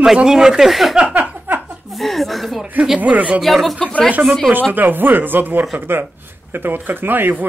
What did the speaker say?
Поднимет их. В задворках. В задворках. Совершенно точно, да, в задворках, да. Это вот как на и в.